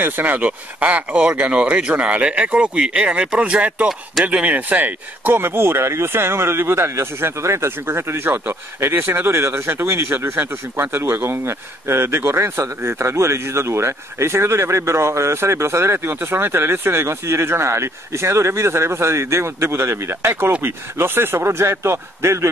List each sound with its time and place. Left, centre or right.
0.0 s speech: right
8.3 s speech: right
16.3 s speech: right